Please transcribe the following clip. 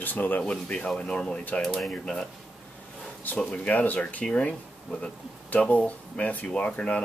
Just know that wouldn't be how I normally tie a lanyard knot. So what we've got is our keyring with a double Matthew Walker knot.